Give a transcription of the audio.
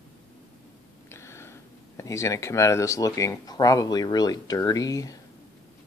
And he's going to come out of this looking probably really dirty.